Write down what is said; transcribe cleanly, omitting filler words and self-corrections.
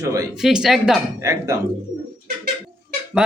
ভাই। ফিক্সড একদম। একদম।